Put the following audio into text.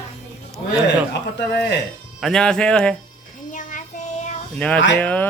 왜? 아빠 따라해. 안녕하세요 해. 안녕하세요. 안녕하세요.